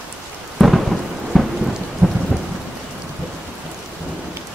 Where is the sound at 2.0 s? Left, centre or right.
Centre.